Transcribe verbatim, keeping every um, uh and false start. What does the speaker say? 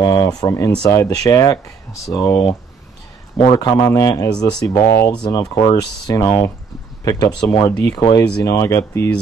uh, from inside the shack. So more to come on that as this evolves. And of course, you know, picked up some more decoys. You know, I got these.